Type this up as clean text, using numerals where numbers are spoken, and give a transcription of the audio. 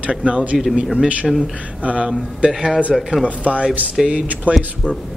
Technology to meet your mission, that has a kind of a 5-stage place where